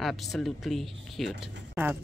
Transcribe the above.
Absolutely cute. Have